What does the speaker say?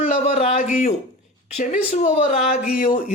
ಉಳ್ಳವರಾಗಿಯೂ ಕ್ಷಮಿಸುವವರಾಗಿಯೂ.